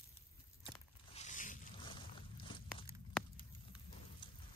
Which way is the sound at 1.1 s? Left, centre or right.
Left.